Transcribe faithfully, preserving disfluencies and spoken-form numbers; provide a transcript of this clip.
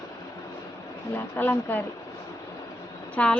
ఇలా కలంకారీ చాలా.